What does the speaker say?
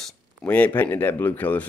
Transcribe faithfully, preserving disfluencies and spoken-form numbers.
We ain't painting it that blue color.